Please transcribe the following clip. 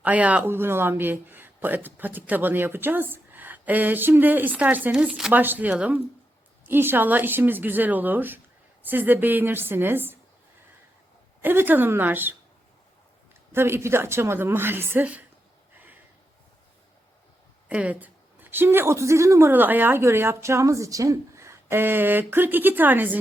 Ayağa uygun olan bir patik tabanı yapacağız. Şimdi isterseniz başlayalım. İnşallah işimiz güzel olur. Siz de beğenirsiniz. Evet hanımlar. Tabii ipi de açamadım maalesef. Evet. Şimdi 37 numaralı ayağa göre yapacağımız için 42 tane zincir.